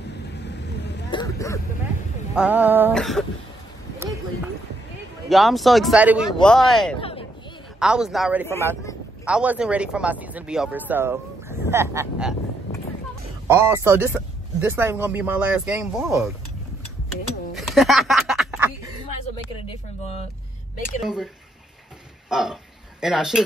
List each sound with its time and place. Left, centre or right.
1.1 s dog: centre
2.3 s speech: centre
5.3 s speech: centre
7.0 s a sound: centre
7.8 s speech: centre
13.5 s speech: centre
17.6 s a sound: centre
19.6 s speech: centre
21.0 s speech: centre
22.3 s speech: centre